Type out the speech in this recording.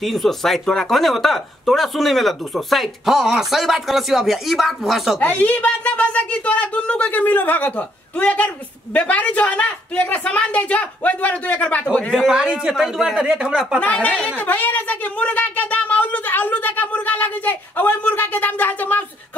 360 तोरा कहने होता, तोरा सुने में 260। हां हां सही बात कहल शिवा भैया, ई बात भ सकै। ई बात ना भ सकी, तोरा दुन्नू के मिलो भगत हो। तू एकर व्यापारी छो ना, तू एकरा सामान दै छो, ओइ दुआरे तू एकर बात बोल। व्यापारी छै तै दुआरे त रेट हमरा पता है। नहीं नहीं, तो भैया ना सकी, मुर्गा के दाम आलू आलू जका मुर्गा लगे छै, आ ओइ मुर्गा के दाम दहल छै मांस।